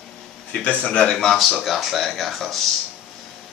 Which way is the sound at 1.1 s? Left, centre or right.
Centre.